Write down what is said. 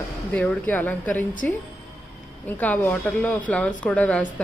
దేవుడికి అలంకరించి ఇంకా ఆ వాటర్లో ఫ్లవర్స్ కూడా వేస్తారు.